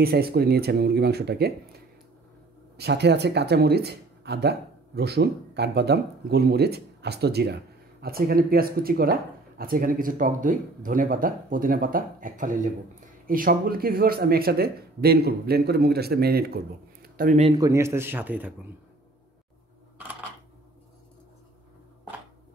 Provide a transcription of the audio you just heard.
এই সাইজ করে নিয়েছি আমি মুরগি মাংসটাকে। সাথে আছে কাঁচামরিচ, আদা, রসুন, কাঠবাদাম, গোলমরিচ, আস্ত জিরা। আছে এখানে পেঁয়াজ কুচি করা, আছে এখানে কিছু টক দই, ধনে পাতা, পুদিনা পাতা, এক ফালি লেবু। এই সবগুলোকে ভিউয়ার্স আমি একসাথে ব্লেন্ড করবো, ব্লেন্ড করে মুরগিটার সাথে ম্যারিনেট করবো। তো আমি ম্যারিনেট করে নিয়ে আসতে সাথেই থাকুন।